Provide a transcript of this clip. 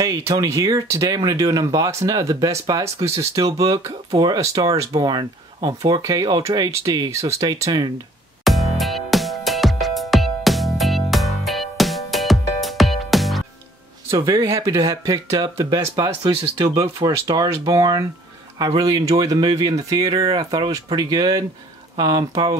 Hey, Tony here. Today I'm going to do an unboxing of the Best Buy exclusive steelbook for A Star Is Born on 4K Ultra HD, so stay tuned. So very happy to have picked up the Best Buy exclusive steelbook for A Star Is Born. I really enjoyed the movie in the theater. I thought it was pretty good. Probably